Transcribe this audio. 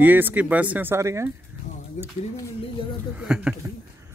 ये इसकी बस हैं सारी हैं। हाँ, जो फ्री में मिल रही जगह तो।